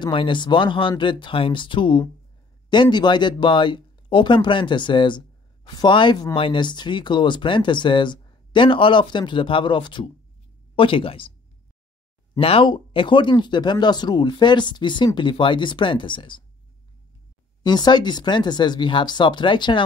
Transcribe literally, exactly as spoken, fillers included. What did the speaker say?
Minus one hundred times two, then divided by open parenthesis five minus three close parenthesis, then all of them to the power of two. Okay guys. Now, according to the PEMDAS rule, first we simplify these parentheses. Inside these parentheses we have subtraction.